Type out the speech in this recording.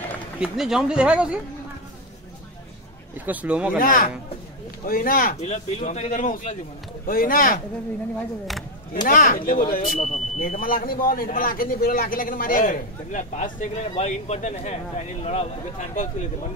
कितनी जंप थी देखा क्या उसकी? इसको स्लोमो करना पड़ेगा। ઓય ના, ઓય ના, ઈના નેટમાં લાખની બોલ, નેટમાં લાખી ની પેલો લાખી લાખીને માર્યા કરે. પાસ થઈ ગયેલા, બોલ ઇન પડતે ને હે તો એની લડાવ. ખાન.